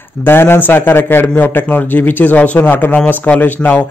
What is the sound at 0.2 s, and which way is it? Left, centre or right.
A man's voice, left.